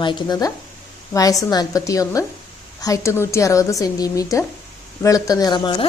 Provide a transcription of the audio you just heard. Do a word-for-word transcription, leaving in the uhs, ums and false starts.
വായിക്കുന്നത്. വയസ്സ് നാൽപ്പത്തിയൊന്ന്, ഹൈറ്റ് നൂറ്റി അറുപത് സെൻറ്റിമീറ്റർ, വെളുത്ത നിറമാണ്.